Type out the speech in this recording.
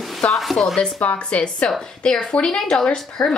Thoughtful this box is. So they are $49 per month.